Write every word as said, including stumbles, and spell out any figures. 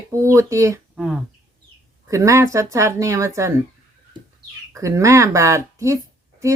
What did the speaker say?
ปูติ อืม ขึ้นมาชัดๆเนี่ยว่าซั่นขึ้นมาบาทที่ที่